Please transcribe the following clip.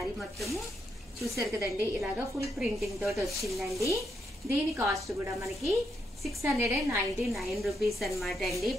మొత్తము చూసారు కదండి, ఇలాగా ఫుల్ ప్రింటింగ్ తోటి వచ్చిందండి. దీని కాస్ట్ కూడా మనకి 699 రూపీస్ అనమాట అండి.